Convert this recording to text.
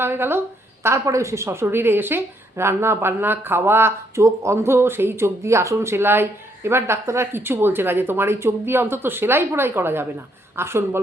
হয়ে গেল। তারপরে সে সশরীরে এসে রান্না বান্না খাওয়া, চোখ অন্ধ, সেই চোখ দিয়ে আসন সেলাই। এবার ডাক্তাররা কিছু বলছে না যে তোমার এই চোখ দিয়ে অন্তত সেলাই ফোলাই করা যাবে না, আসন বলো।